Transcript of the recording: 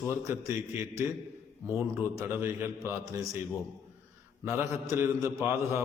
சுவர்க்கத்தை கேட்டு 3 தடவைகள் பிரார்த்தனை செய்வோம். நரகத்திலிருந்து பாதுகாப்பு.